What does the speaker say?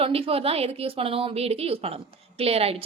24 தான் எதுக்கு யூஸ் பண்ணணும்? பீடுக்கு யூஸ் பண்ணணும். கிளியர் ஆயிடுச்சு.